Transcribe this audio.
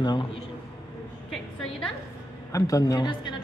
Now. Okay, so are you done? I'm done now. You're just gonna